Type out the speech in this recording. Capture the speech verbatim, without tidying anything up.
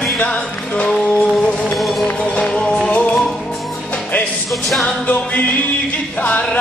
Caminando, escuchando mi guitarra.